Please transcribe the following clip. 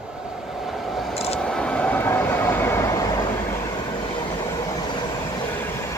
(no speech)